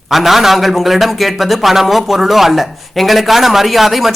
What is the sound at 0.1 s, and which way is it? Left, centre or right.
A man's voice, centre.